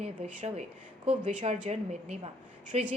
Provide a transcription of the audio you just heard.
વૈષ્ણવોએ ખૂબ વિશાળ જનમેદનીમાં શ્રીજી.